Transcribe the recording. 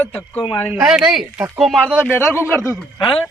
ધક્કો મારીને. એ નહીં, ધક્કો મારતો તો મેટર કોણ કરતું તું? હા.